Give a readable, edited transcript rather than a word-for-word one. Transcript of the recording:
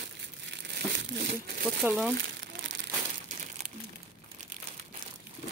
Hadi bakalım.